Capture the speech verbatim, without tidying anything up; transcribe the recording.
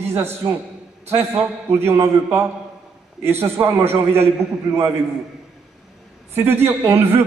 Mobilisation très forte pour dire on n'en veut pas. Et ce soir, moi j'ai envie d'aller beaucoup plus loin avec vous. C'est de dire on ne veut